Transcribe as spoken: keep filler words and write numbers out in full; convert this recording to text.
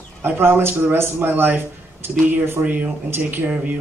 I promise for the rest of my life to be here for you and take care of you.